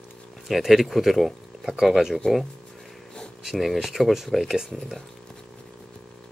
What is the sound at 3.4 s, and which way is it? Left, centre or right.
Speech, centre.